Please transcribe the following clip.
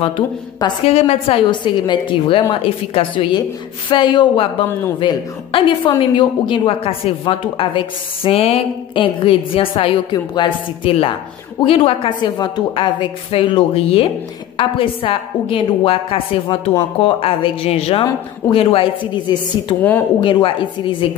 Vant ou, paske remèd sa yo se remèd ki vrèman efikas yo ye, fè yo wa banm nouvèl. Ebyen fanmim yo, ou gen dwa kase vant ou avèk 5 engredyan sa yo ke m pral site la. Ou gen dwa kase vant ou avèk fèy lorye, apre sa ou gen dwa kase vant ou ankò avèk jenjanm, ou gen dwa itilize sitwon, ou gen dwa itilize.